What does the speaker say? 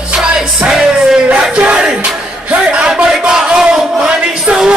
Hey, I got it. Hey, I make my own money. So.